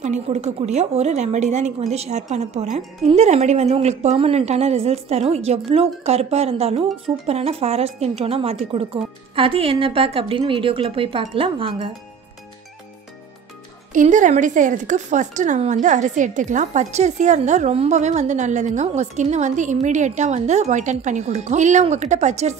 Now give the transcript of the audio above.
பண்ணி கொடுக்கக்கூடிய ஒரு ரெமெடி தான் இன்றைக்கி வந்து ஷேர் பண்ண போகிறேன். இந்த ரெமெடி வந்து உங்களுக்கு பெர்மனெண்ட்டான ரிசல்ட்ஸ் தரும். எவ்வளோ கருப்பாக இருந்தாலும் சூப்பரான ஃபேரர் ஸ்கின் டோனாக மாற்றி கொடுக்கும். அது என்ன பேக் அப்படின்னு வீடியோக்குள்ளே போய் பார்க்கலாம் வாங்க. இந்த ரெமெடி செய்கிறதுக்கு ஃபஸ்ட்டு நம்ம வந்து அரிசி எடுத்துக்கலாம். பச்சரிசியாக இருந்தால் ரொம்பவே வந்து நல்லதுங்க. உங்கள் ஸ்கின்னை வந்து இம்மிடியேட்டாக வந்து ஒயிட்டன் பண்ணி கொடுக்கும். இல்லை உங்ககிட்ட பச்சரிசி